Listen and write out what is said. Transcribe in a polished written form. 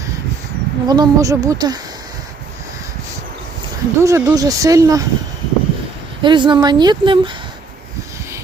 Воно може бути дуже-дуже сильно різноманітним.